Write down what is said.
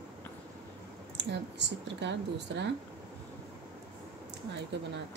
अब इसी प्रकार दूसरा आई को बनाते।